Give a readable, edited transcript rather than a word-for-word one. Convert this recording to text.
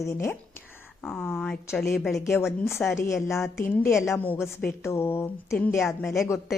ಇದ್ದೀನಿ. ಆ್ಯಕ್ಚುಲಿ ಬೆಳಗ್ಗೆ ಒಂದು ಸಾರಿ ಎಲ್ಲ ತಿಂಡಿ ಎಲ್ಲ ಮುಗಿಸ್ಬಿಟ್ಟು, ತಿಂಡಿ ಆದಮೇಲೆ ಗೊತ್ತೇ.